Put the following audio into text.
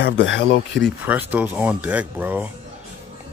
Have the Hello Kitty Prestos on deck, bro.